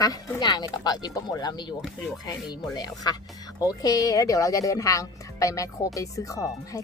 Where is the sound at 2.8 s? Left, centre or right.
Centre.